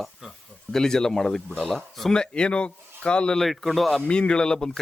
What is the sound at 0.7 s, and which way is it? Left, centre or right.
Speech, centre.